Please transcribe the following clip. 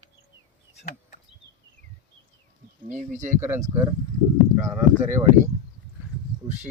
मी विजय करंजकर, राहणार जरेवाडी. कृषी.